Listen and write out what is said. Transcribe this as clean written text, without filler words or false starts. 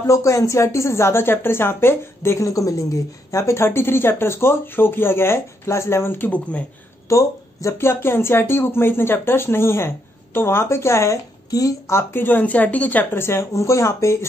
आप लोग को एनसीईआरटी से ज्यादा चैप्टर्स यहाँ पे देखने को मिलेंगे। यहाँ पे 33 चैप्टर्स को शो किया गया है क्लास 11th की बुक में। तो जबकि आपके एनसीईआरटी बुक में इतने चैप्टर्स नहीं है, तो वहां पे क्या है कि आपके जो एनसीईआरटी के चैप्टर्स हैं उनको यहाँ पे।